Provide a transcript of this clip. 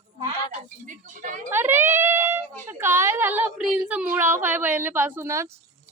अरे, काय झालं? Prince mood of आहे पहिले पासूनच.